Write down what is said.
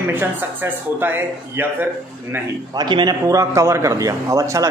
Mission success होता है या फिर नहीं। बाकी मैंने पूरा कवर कर दिया, अब अच्छा लग।